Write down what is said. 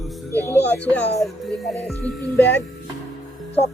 এগুলো আছে। আর এখানে স্লিপিং ব্যাগ সব।